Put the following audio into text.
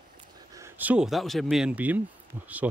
So that was your main beam. So